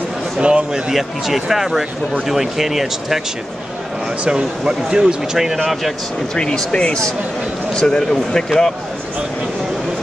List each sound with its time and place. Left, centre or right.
0.4 s a man's voice: right
0.9 s speech: centre
4.2 s speech: centre
6.3 s speech: centre